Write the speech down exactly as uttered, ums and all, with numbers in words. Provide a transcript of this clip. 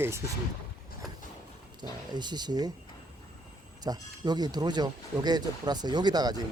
에이씨씨입니다. 자, ACC. 자, 여기 들어오죠. 요게 저 플러스 여기다가 지금.